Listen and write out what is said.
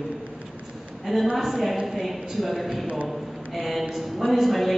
And then lastly, I have to thank two other people. And one is my late